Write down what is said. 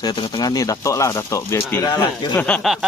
Saya tengah-tengah ni Datuk lah, Datuk VIP.